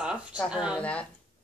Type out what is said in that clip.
Got her into that.